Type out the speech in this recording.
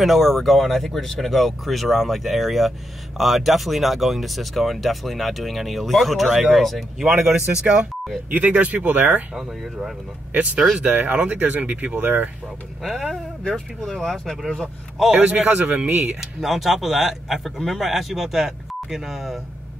Know where we're going. I think we're just gonna go cruise around like the area. Definitely not going to Cisco and definitely not doing any illegal drag racing. You want to go to Cisco? You think there's people there? I don't know. You're driving though. It's Thursday. I don't think there's gonna be people there. Probably. There was people there last night, but there was it was because of a meet. On top of that, I remember I asked you about that fucking.